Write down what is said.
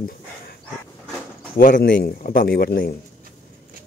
Warning. Aba, may warning.